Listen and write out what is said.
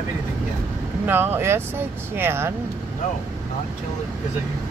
Anything yet. No, yes I can. No, not until it, because if you